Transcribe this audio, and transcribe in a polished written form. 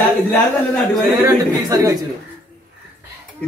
ഇതിലാണ് നല്ല രണ്ട് പീസാണ് കഴിച്ചത്.